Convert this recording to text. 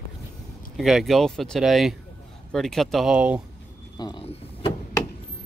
Okay, goal for today. I've already cut the hole.